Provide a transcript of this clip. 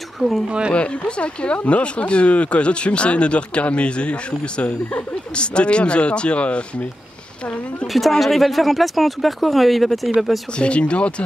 Toujours, hein. Ouais. Du coup, c'est à quelle heure? Non, je trouve que quand les autres fument, c'est une odeur caramélisée. Je trouve que ça. C'est peut-être qui nous attire à fumer. Putain, j'arrive à le faire en place pendant tout le parcours, il va pas sur. C'est Viking Dorota.